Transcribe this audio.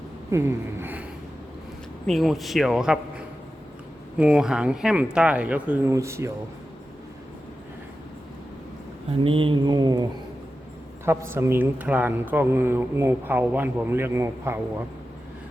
นี่งูเขียวครับ งูหางแห้มใต้ก็คืองูเขียว อันนี้งู ทับสมิงคลานก็งูเผาบ้านผมเรียกงูเผาครับ